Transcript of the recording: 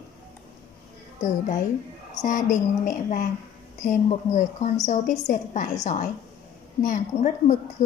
Từ đấy, gia đình mẹ vàng thêm một người con dâu biết dệt vải giỏi. Nàng cũng rất mực.